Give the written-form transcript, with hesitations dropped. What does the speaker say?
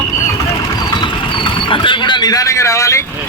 అందరూ కూడా నిదానంగా రావాలి.